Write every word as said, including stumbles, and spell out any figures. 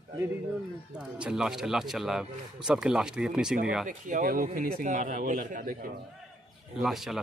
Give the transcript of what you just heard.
अच्छा लास्ट है, लास्ट चल रहा है सबके लास्ट ये फिनिशिंग देगा। देखिए वो फिनिशिंग मार रहा है वो लड़का, देखिए। लास्ट चला।